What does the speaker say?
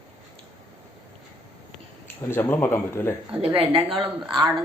അതിന് ശമ്പളം വെക്കാൻ പറ്റും അല്ലേ? അത് പെണ്ണുങ്ങളും ആണുങ്ങളും.